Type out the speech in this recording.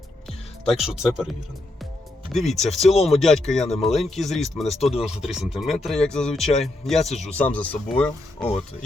Так що це перевірено. Дивіться, в цілому дядька я не маленький зріст, мене 193 см, як зазвичай. Я сиджу сам за собою. От.